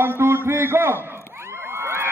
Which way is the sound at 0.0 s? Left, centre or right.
Right.